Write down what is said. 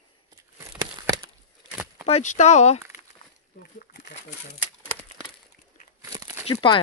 Pai tsi tao. Chi pai.